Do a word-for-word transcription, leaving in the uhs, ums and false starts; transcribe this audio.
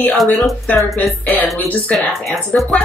A little therapist, and we're just gonna have to answer the question.